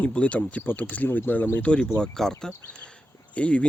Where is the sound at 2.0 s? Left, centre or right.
Centre.